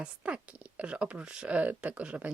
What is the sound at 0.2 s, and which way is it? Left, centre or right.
Speech, centre.